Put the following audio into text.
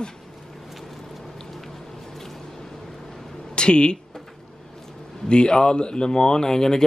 Tea, the al limon. I'm gonna get